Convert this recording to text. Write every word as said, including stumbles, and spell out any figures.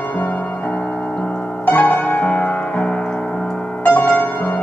(no speech)